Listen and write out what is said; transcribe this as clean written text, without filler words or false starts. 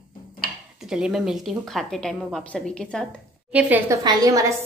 तो चलिए मैं मिलती हूँ खाते टाइम अब आप सभी के साथ। हे फ्रेंड्स, तो फाइनली हमारा।